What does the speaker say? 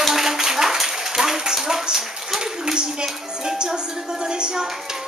供たちは大地をしっかり踏みしめ成長することでしょう。